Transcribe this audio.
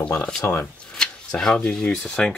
One at a time. So how do you use the same